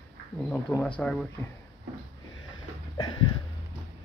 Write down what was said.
E não toma essa água aqui.